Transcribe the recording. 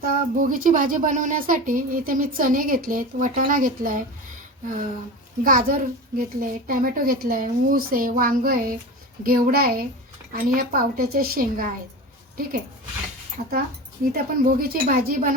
आता भोगीची भाजी बनवण्यासाठी इथे मी चणे घेतलेत, वाटाणा घेतला आहे, गाजर घेतले, टॅमॅटो घेतला आहे, ऊस आहे, वांगं आहे, घेवडा आहे आणि या पावट्याच्या शेंगा आहेत. ठीक आहे. आता इथे आपण भोगीची भाजी.